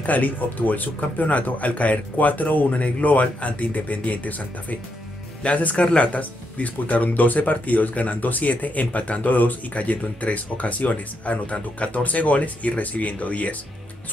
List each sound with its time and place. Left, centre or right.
0.0 s speech: left
5.4 s speech: left